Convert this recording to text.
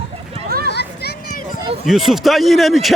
Yusuf'tan yine mükemmel.